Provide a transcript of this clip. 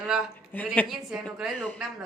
หนูได้ยินเสียงหนูก็เลยลุกนำ